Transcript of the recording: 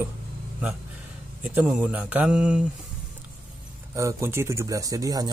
Nah, itu menggunakan kunci 17. Jadi hanya